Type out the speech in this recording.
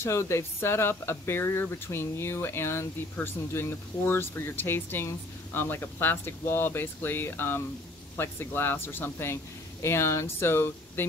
They've set up a barrier between you and the person doing the pours for your tastings, like a plastic wall, basically, plexiglass or something. And so they